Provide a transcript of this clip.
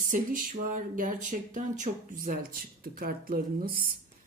Yükseliş var. Gerçekten çok güzel çıktı kartlarınız.